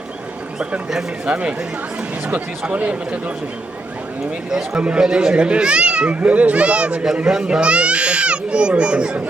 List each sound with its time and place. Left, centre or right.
0.9 s speech: centre
1.3 s a child's voice: right
4.8 s a child's voice: right